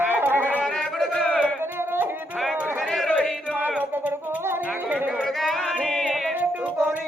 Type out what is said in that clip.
కొడుకనే రోహితు. కొడుకు.